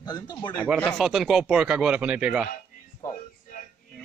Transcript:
Tá dentro do tambor. Agora tá faltando qual porco agora pra nós pegar? Qual?